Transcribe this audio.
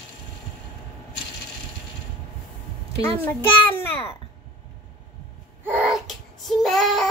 I'm a camera. Smell.